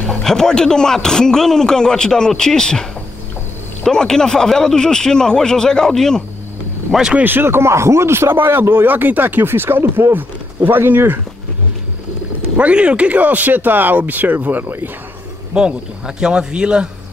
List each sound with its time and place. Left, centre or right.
0.2 s a man's voice: centre
7.2 s speech: right
12.5 s speech: right
15.5 s a man's voice: centre